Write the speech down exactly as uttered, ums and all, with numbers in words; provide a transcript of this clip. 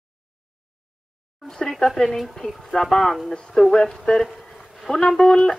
Ryttarförening Pizzaband stod efter Funambol.